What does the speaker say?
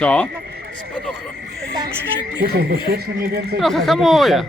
Co? Już jest bezpieczny mniej więcej. Trochę hamuje.